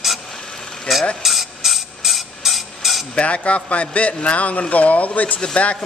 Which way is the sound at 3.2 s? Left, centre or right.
Left.